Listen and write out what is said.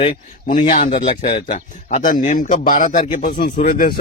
म्हणून ह्या अंदाज लक्षात यायचा. आता नेमकं 12 तारखेपासून सूर्योदय.